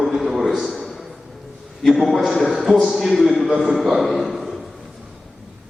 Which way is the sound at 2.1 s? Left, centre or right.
Centre.